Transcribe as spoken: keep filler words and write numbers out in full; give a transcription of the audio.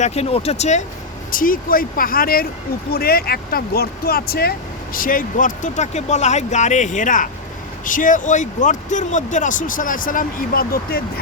দেখেন উঠেছে, ঠিক ওই পাহাড়ের উপরে একটা গর্ত আছে, সেই গর্তটাকে বলা হয় গারে হেরা। সে ওই গর্তের মধ্যে রাসূল সাল্লাল্লাহু আলাইহি সাল্লাম ইবাদতে।